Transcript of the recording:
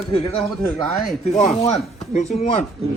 ถือก็ต้องมาถือไรถือทุกงวด ถึงสุงวด